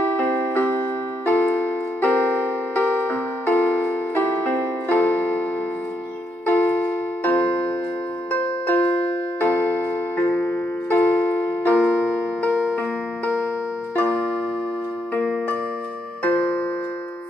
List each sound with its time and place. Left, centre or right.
0.0 s music: left
1.2 s keyboard: left
6.5 s music: left
16.3 s music: left